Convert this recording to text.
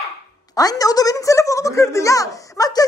Anne, o da benim telefonumu kırdı ya. Makyaj.